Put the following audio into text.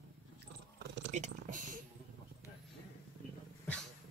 痛い。